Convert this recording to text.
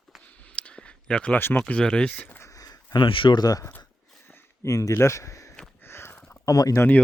Yaklaşmak üzereyiz. Hemen şurada indiler. Ama inanıyorum.